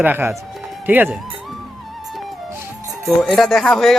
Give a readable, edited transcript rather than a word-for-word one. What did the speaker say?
রাখা আছে, ঠিক আছে। তো এটা দেখা হয়ে।